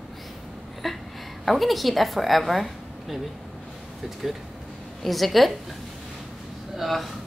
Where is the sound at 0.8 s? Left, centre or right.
Centre.